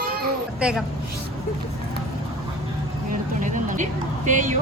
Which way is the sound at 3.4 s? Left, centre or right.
Right.